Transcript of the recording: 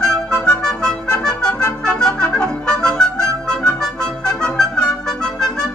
(no speech)